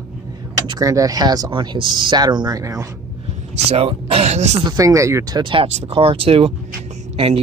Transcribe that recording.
which Granddad has on his Saturn right now. So this is the thing that you attach the car to, and you